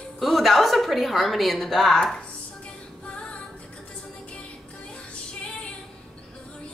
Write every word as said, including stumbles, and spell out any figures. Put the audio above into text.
Ooh, that was a pretty harmony in the back.